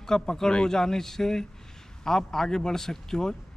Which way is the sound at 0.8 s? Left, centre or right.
Centre.